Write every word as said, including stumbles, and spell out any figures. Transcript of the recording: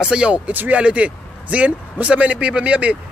I say, yo, it's reality. Zin, I say many people maybe.